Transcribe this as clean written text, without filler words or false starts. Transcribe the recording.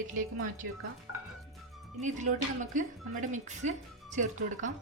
പ്ലേറ്റിലേക്ക് മാറ്റി വെക്കാം. ഇനി ഇതിലോട്ട് നമുക്ക് നമ്മുടെ മിക്സ് ചേർത്ത് കൊടുക്കാം.